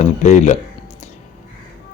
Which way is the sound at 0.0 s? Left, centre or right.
Left.